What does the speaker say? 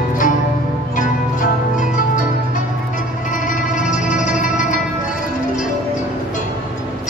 (no speech)